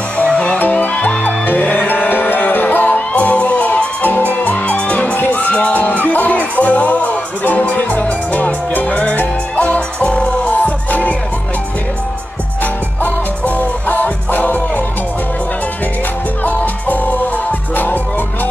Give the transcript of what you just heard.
Uh-huh. Yeah. New kids, y'all. New kids, y'all. We're the new kids on the block, you heard? Stop treating us like kids. We're not anymore. You know what I'm saying? We're all grown up.